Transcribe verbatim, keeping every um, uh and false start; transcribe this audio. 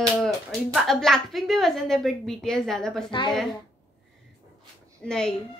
Black pink भी पसंद है, but B T S ज़्यादा पसंद है। नहीं।